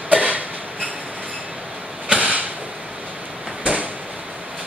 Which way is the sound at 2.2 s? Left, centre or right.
Right.